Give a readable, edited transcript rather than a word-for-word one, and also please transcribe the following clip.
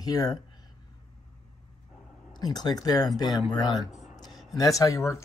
Here and click there and bam, we're on. And that's how you work.